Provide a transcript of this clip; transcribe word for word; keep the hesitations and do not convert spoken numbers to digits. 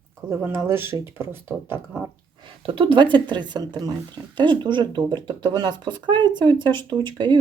Коли вона лежить просто отак гарно, то тут двадцять три сантиметри. Теж дуже добре. Тобто вона спускається, оця штучка, і